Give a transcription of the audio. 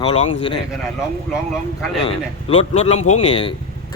เขาร้องซื้อเนี่ย ขนาดร้องครั้งแรกนี่เนี่ย รถลำโพงนี่